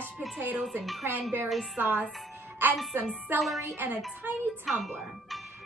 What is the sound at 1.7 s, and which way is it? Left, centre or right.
Speech, right.